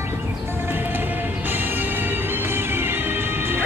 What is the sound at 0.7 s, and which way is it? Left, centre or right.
Music, right.